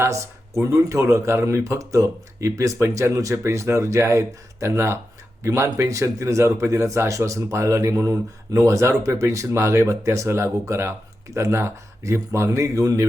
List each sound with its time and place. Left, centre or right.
0.0 s speech: right